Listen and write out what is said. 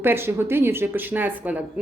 Першій годині вже починають складати.